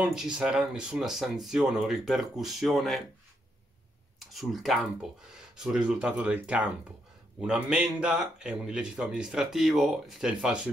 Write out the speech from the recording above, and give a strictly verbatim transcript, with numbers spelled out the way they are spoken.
Non ci sarà nessuna sanzione o ripercussione sul campo, sul risultato del campo. Un'ammenda è un illecito amministrativo, c'è il falso.